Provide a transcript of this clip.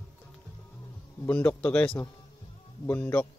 Bundok to guys, no? Bundok.